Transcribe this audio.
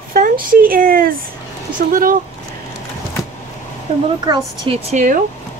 Fun she is. There's a little girl's tutu.